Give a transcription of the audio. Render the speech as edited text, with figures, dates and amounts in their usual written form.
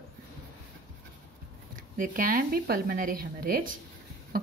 There can be pulmonary hemorrhage.